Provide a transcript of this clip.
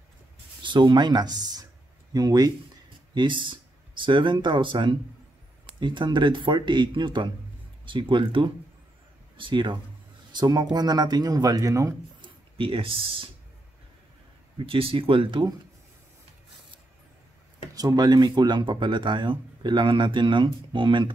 So minus yung weight is 7,848 Newton is equal to 0. So makuha na natin yung value ng PS, which is equal to, so bali may kulang pa pala tayo. Kailangan natin ng moment.